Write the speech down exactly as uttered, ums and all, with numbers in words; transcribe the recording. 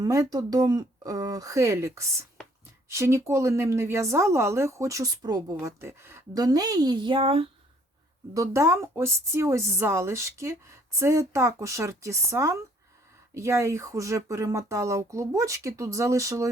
Методом Helix. Ще ніколи ним не в'язала, але хочу спробувати. До неї я додам ось ці ось залишки. Це також Артісан. Я їх вже перемотала у клубочки. Тут залишилось.